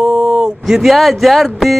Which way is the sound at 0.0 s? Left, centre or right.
Right.